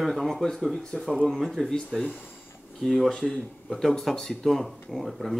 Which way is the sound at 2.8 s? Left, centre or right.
Centre.